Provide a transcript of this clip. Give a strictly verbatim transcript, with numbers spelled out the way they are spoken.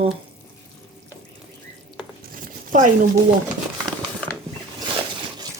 Файно було.